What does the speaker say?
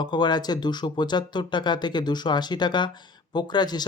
লক্ষ্য করা যাচ্ছে 275 টাকা থেকে 280 টাকা। পোখরাজ।